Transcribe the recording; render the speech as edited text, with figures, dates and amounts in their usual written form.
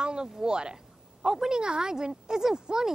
Of water. Opening a hydrant isn't funny.